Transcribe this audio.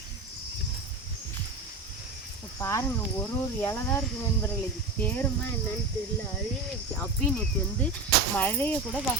பாருங்க, ஒரு ஒரு இலை தான் இருக்குது நண்பர்களே. இது தேருமா என்னன்னு தெரியல, அழுவிடுச்சு. அப்படி நேற்று வந்து மழையை கூட பார்க்க.